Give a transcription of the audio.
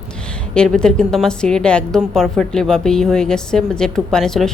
এর ভিতর কিন্তু আমার চিড়েটা একদম পারফেক্টলিভাবে হয়ে গেছে, যেটুক পানি ছিল।